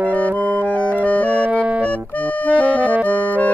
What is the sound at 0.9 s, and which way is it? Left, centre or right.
Music, left.